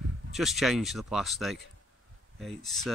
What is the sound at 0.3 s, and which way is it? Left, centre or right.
Speech, centre.